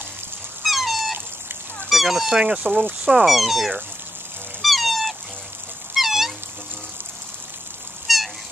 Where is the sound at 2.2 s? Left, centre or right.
Centre.